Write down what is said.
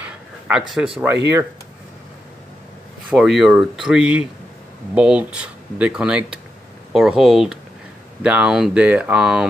Access right here for your 3 bolts that connect or hold down the